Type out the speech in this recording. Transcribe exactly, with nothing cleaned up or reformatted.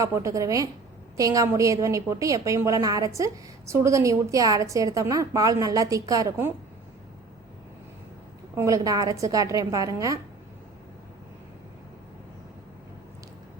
போட்டுக்கிருவேன். தேங்காய் மூடி இது பண்ணி போட்டு எப்பயும் போல் நான் அரைச்சி சுடு தண்ணி ஊற்றி அரைச்சி எடுத்தோம்னா பால் நல்லா திக்காக இருக்கும். உங்களுக்கு நான் அரைச்சி காட்டுறேன் பாருங்கள்.